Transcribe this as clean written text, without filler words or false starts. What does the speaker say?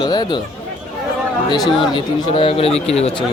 তাই তো? দেশি মুরগি 300 টাকা করে বিক্রি করছে।